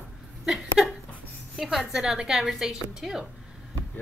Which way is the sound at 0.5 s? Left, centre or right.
Centre.